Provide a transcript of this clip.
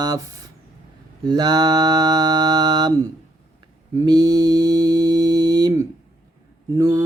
লাম, মিম, নুন।